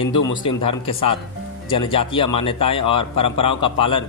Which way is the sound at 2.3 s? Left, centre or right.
Centre.